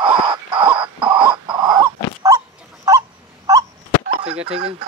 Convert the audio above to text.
ᱴᱷᱤᱠ ᱜᱮᱭᱟ, ᱴᱷᱤᱠ ᱜᱮᱭᱟ᱾